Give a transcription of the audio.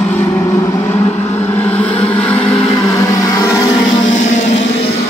(no speech)